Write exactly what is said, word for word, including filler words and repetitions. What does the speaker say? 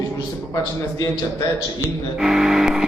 Możesz sobie popatrzeć na zdjęcia te czy inne.